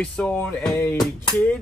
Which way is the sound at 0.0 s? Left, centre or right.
Centre.